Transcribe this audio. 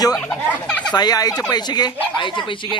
साई, आईचे पैसे घे, आईचे पैसे घे.